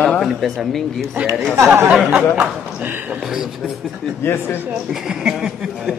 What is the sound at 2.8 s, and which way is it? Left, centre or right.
Speech, right.